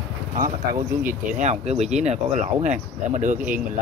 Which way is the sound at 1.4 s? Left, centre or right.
Right.